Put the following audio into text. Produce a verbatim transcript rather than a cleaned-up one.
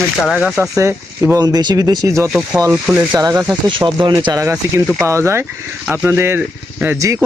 চারা গাছ আছে এবং দেশি বিদেশি যত ফল ফুলের চারা গাছ আছে সব ধরনের চারা গাছই কিন্তু পাওয়া যায়। আপনাদের যে।